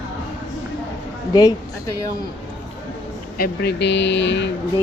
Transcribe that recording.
Dates. Ito yung everyday.